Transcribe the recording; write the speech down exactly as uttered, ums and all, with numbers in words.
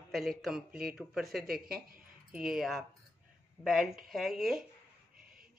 पहले कंप्लीट ऊपर से देखें, ये आप बेल्ट है ये।